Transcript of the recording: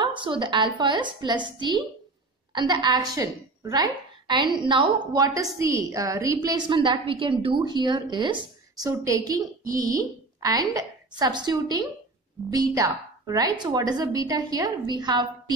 So the alpha is plus T and the action, right? And now what is the replacement that we can do here is, so taking E and substituting beta, right? So what is the beta here? We have T.